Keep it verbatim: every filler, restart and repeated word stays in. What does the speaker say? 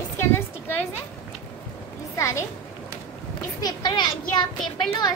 इसके अंदर स्टिकर्स हैं ये सारे। इस पेपर, ये आप पेपर लो और।